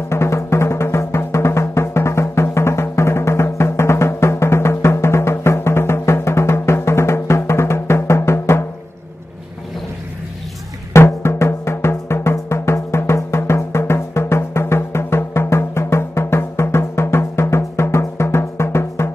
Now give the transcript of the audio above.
(no speech)